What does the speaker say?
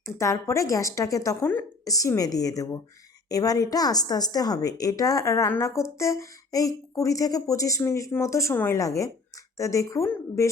তারপরে গ্যাসটাকে তখন সিমে দিয়ে দেবো। এবার এটা আস্তে আস্তে হবে। এটা রান্না করতে এই 20 থেকে 25 মিনিট মতো সময় লাগে। তো দেখুন বেশ।